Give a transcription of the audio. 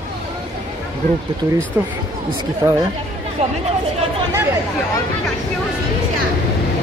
Группы туристов из Китая.